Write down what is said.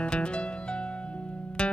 (no speech)